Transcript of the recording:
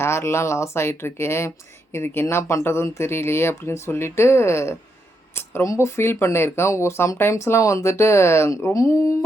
ஹேர்லாம் loss ஆகிட்டுருக்கே, இதுக்கு என்ன பண்ணுறதுன்னு தெரியலையே அப்படின்னு சொல்லிட்டு ரொம்ப ஃபீல் பண்ணியிருக்கேன். சம்டைம்ஸ்லாம் வந்துட்டு ரொம்ப.